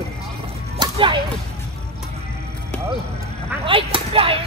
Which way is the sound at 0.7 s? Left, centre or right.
Centre.